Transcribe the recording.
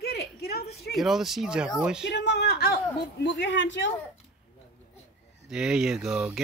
Get it. Get all the strings. Get all the seeds out, boys. Get them all out. Move your hand, Jill. There you go.